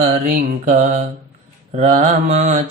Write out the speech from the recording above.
ఇంకా రామ.